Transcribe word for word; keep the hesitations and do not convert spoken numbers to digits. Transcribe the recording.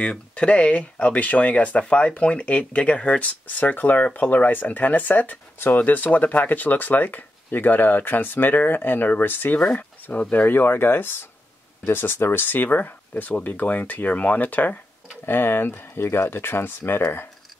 Today, I'll be showing you guys the five point eight gigahertz circular polarized antenna set. So this is what the package looks like. You got a transmitter and a receiver. So there you are, guys. This is the receiver. This will be going to your monitor. And you got the transmitter.